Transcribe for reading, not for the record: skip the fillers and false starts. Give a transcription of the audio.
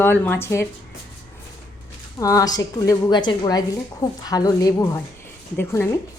জল, মাছের আঁশ একটু লেবু গাছের গোড়ায় দিলে খুব ভালো লেবু হয়। দেখুন আমি।